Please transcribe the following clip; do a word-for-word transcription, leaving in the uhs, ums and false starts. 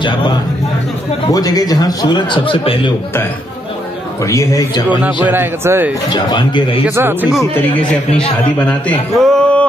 Japan, वो जगह जहां सूरज सबसे पहले उगता है और ये है एक जापानी शादी। जापान के रईस लोग इसी तरीके से अपनी शादी बनाते हैं।